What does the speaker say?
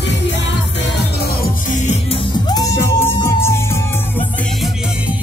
(no speech)